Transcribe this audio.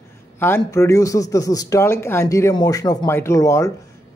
and produces the systolic anterior motion of mitral valve.